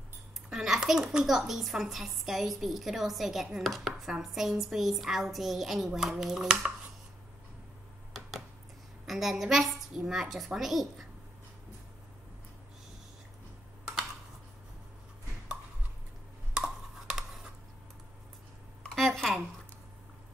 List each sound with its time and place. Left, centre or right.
0.5 s a woman's voice: centre
3.5 s chopping: centre
4.1 s a woman's voice: centre
6.4 s speech: centre
9.0 s a woman's voice: centre
16.5 s a sound: centre
18.9 s a sound: centre